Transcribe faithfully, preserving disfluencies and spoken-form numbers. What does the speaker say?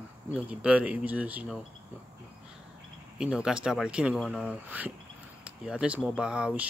you know, get better if you just, you know, you know, you know, got stopped by the killing going on. Yeah, I think it's more about how we should.